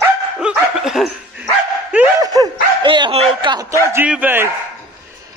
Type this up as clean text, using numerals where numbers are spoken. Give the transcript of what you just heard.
Errou o carro todinho, velho.